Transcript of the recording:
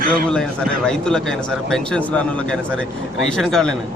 ఉద్యోగులైనా సరే, రైతులకైనా సరే, పెన్షన్స్ రానులకైనా సరే, రేషన్ కార్డులైనా.